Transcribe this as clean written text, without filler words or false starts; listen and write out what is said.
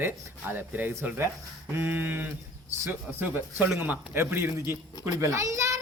அதை பிறகு சொல்கிறேன். சூப்பர். சொல்லுங்கம்மா, எப்படி இருந்துச்சு குளிப்பெல்லாம்?